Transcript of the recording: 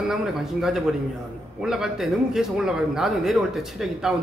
나물에 관심 가져버리면 올라갈 때 너무 계속 올라가면 나중에 내려올 때 체력이 다운.